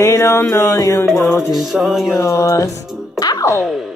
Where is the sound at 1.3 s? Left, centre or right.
Centre.